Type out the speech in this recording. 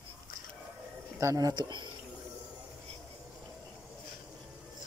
Tana na to.